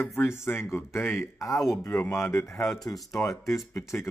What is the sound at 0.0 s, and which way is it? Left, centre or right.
Speech, left.